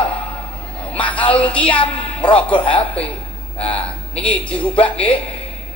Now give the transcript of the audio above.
Mahal qiyam ngrogoh HP. Nah, niki dirubah nggih.